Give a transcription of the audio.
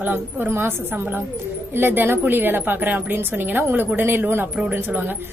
ஒரு மாச சம்பளம், இல்லை தினக்கூலி வேலை பார்க்குறேன் அப்படின்னு சொன்னீங்கன்னா உங்களுக்கு உடனே லோன் அப்ரூவ்டுன்னு சொல்லுவாங்க.